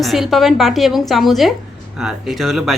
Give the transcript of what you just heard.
Seal পাবেন বাটি এবং চামচে। আর এটা হলো।